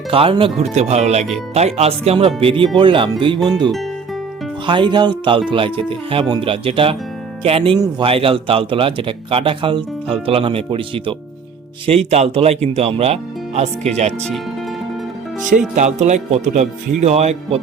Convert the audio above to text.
কার না ঘুরতে ভালো লাগে, তাই আজকে আমরা বেরিয়ে পড়লাম দুই বন্ধু ভাইরাল তালতলায় যেতে। হ্যাঁ বন্ধুরা, যেটা ক্যানিং ভাইরাল তালতলা, যেটা কাটাখাল তালতলা নামে পরিচিত, সেই তালতলায় কিন্তু আমরা আজকে যাচ্ছি। সেই তালতলায় কতটা ভিড় হয়,